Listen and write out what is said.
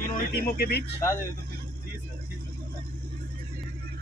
दोनों ही टीमों के बीच।